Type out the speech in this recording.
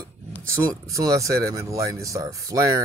Soon as I said that, man, the lightning started flaring.